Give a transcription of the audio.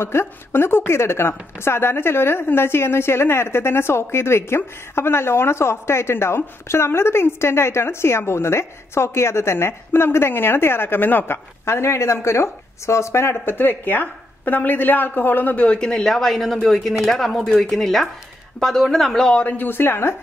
നമുക്ക് ഒന്ന് കുക്ക് ചെയ്തെടുക്കണം. സാധാരണ ചിലർ എന്താ ചെയ്യാന്ന് വെച്ചാൽ നേരത്തെ തന്നെ സോക്ക് ചെയ്ത് വെക്കും, അപ്പൊ നല്ലോണം സോഫ്റ്റ് ആയിട്ടുണ്ടാവും. പക്ഷെ നമ്മളിതിപ്പോൾ ഇൻസ്റ്റന്റ് ആയിട്ടാണ് ചെയ്യാൻ പോകുന്നത്, സോക്ക് ചെയ്യാതെ തന്നെ. അപ്പൊ നമുക്കിത് എങ്ങനെയാണ് തയ്യാറാക്കാമെന്ന് നോക്കാം. അതിനുവേണ്ടി നമുക്കൊരു സോസ് പാൻ അടുപ്പത്ത് വെക്കുക. അപ്പൊ നമ്മൾ ഇതിൽ ആൽക്കഹോളൊന്നും ഉപയോഗിക്കുന്നില്ല, വൈനൊന്നും ഉപയോഗിക്കുന്നില്ല, റം ഉപയോഗിക്കുന്നില്ല. അപ്പൊ അതുകൊണ്ട് നമ്മൾ ഓറഞ്ച് ജ്യൂസിലാണ്.